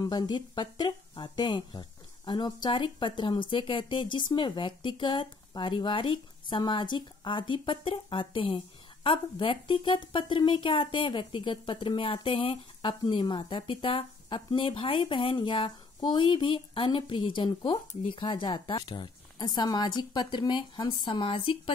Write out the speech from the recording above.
संबंधित पत्र आते हैं। अनौपचारिक पत्र हम उसे कहते हैं जिसमें व्यक्तिगत, पारिवारिक, सामाजिक आदि पत्र आते हैं। अब व्यक्तिगत पत्र में क्या आते हैं? व्यक्तिगत पत्र में आते हैं अपने माता पिता, अपने भाई बहन या कोई भी अन्य प्रियजन को लिखा जाता। सामाजिक पत्र में हम सामाजिक।